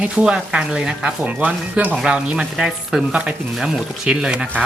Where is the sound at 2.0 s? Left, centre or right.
Centre.